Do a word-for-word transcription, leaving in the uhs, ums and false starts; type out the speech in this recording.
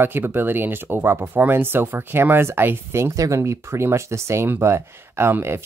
Capability and just overall performance. So for cameras, I think they're gonna be pretty much the same, but um, if